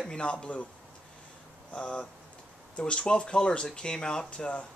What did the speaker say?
Forget-Me-Not Blue. There was 12 colors that came out.